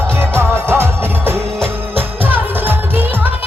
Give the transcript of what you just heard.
বাধা দিতে। যদি হয়।